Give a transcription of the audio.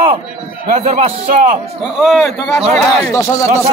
9500। 10,000।